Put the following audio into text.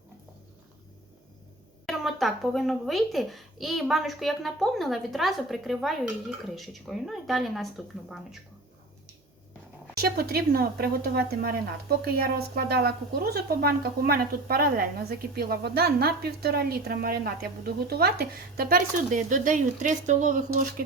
Так повинно вийти, і баночку як наповнила, відразу прикриваю її кришечкою. Ну і далі наступну баночку. Ще потрібно приготувати маринад. Поки я розкладала кукурузу по банках, у мене тут паралельно закипіла вода на 1,5 літра маринад я буду готувати. Тепер сюди додаю 3 столових ложки.